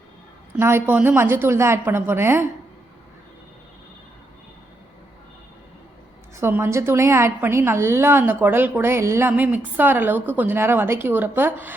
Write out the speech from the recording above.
நான் இப்போ வந்து மஞ்சத்தூள் தான் ஆட் பண்ண போகிறேன். ஸோ மஞ்சத்தூளையும் ஆட் பண்ணி நல்லா அந்த குடல் கூட எல்லாமே மிக்ஸ் ஆகிற அளவுக்கு கொஞ்சம் நேரம் வதக்கி விட்றப்ப.